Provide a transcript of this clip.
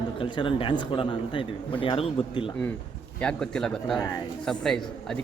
ಒಂದು cultural dance ಕೊಡೋಣ ಅಂತ ಇದ್ದೀವಿ, ಬಟ್ ಯಾರಿಗೂ ಗೊತ್ತಿಲ್ಲ. ಯಾಕೆ ಗೊತ್ತಿಲ್ಲ ಗೊತ್ತಾ? ಸರ್ಪ್ರೈಸ್ ಅದಕ್ಕೆ.